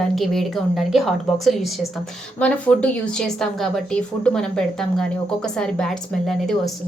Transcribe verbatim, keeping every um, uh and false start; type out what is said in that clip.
వేడిగా ఉండడానికి హాట్ బాక్సులు యూస్ చేస్తాం. మనం ఫుడ్ యూస్ చేస్తాం కాబట్టి ఫుడ్ మనం పెడతాం, కానీ ఒక్కొక్కసారి బ్యాడ్ స్మెల్ అనేది వస్తుంది.